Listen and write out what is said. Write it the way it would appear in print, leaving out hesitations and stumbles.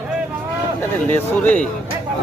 লেসু রে।